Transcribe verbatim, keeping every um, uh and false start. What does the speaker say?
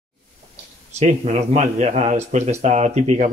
Sí, menos mal, ya después de esta típica.